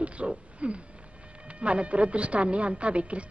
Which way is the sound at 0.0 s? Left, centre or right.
Right.